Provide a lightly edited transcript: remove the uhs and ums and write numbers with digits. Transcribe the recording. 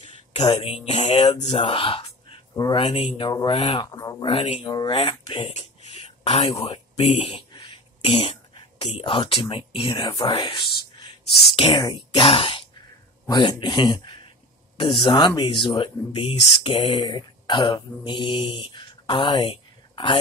Cutting heads off, running around, running rampant. I would be in the Ultimate Universe. Scary guy. When the zombies wouldn't be scared of me. I